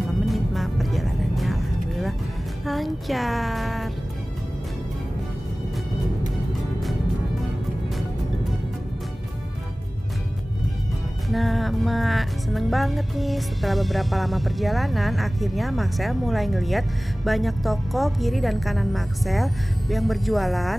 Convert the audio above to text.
Menit, Mak, perjalanannya alhamdulillah lancar. Nah, Mak, seneng banget nih setelah beberapa lama perjalanan, akhirnya Maxel mulai ngeliat banyak toko kiri dan kanan Maxel yang berjualan.